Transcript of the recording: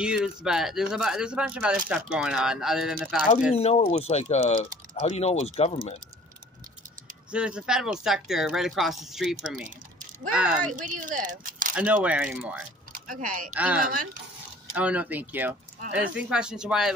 Used, but there's a bunch of other stuff going on other than the fact. How do you know it was like how do you know it was government? So there's a federal sector right across the street from me. Where do you live? Nowhere anymore. Okay. You want one? Oh, no, thank you. There's been questions why.